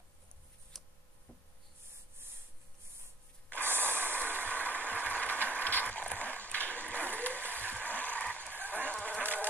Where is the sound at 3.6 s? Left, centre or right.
Right.